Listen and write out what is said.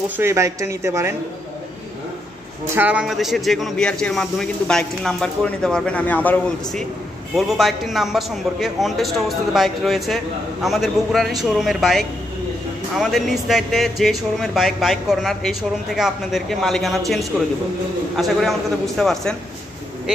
অবশ্যই এই বাইকটা নিতে পারেন। সারা বাংলাদেশের যে কোনো বিআরটি এর মাধ্যমে কিন্তু বাইকটির নাম্বার করে নিতে পারবেন। আমি আবারও বলবো বাইকটির নাম্বার সম্পর্কে। অনটেস্ট অবস্থাতে বাইক রয়েছে, আমাদের বগুড়ারই শোরুমের বাইক। আমাদের নিজ দায়িত্বে যে শোরুমের bike, bike corner, এই শোরুম থেকে আপনাদেরকে মালিকানা চেঞ্জ করে দেবো। আশা করি আমার কথা বুঝতে পারছেন।